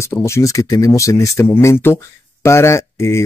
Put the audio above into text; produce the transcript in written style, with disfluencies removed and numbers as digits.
Promociones que tenemos en este momento para